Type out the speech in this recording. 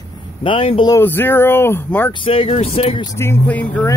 9 below zero, Mark Sager, Sager Steam Clean.